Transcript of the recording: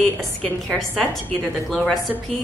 A skincare set, either the Glow Recipe